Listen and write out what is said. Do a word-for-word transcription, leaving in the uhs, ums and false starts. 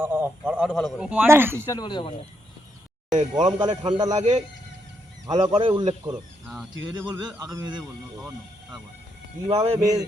আরো ভালো করে। গরমকালে ঠান্ডা লাগে, ভালো করে উল্লেখ করো। হ্যাঁ, ঠিক আছে, বলবে আগে মেয়েদের বলবো, আবার না একবার। কিভাবে মেয়ে।